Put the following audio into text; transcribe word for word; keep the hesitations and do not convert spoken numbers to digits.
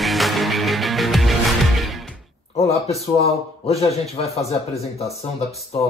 Olá pessoal, hoje a gente vai fazer a apresentação da pistola.